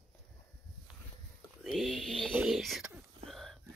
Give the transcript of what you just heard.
Please.